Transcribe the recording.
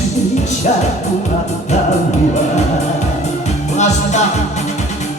자꾸 아까워. 고맙습니다.